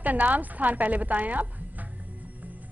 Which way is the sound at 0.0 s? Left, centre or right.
Right.